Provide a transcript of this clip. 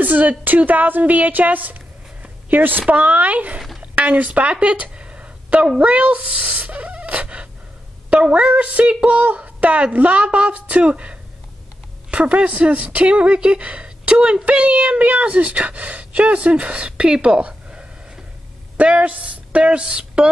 This is a 2000 VHS. Your spine and your back bit. The rare sequel that love up to Professor Team Ricky to Infinity and Beyond just people. There's.